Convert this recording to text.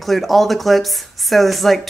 Include all the clips. So this is like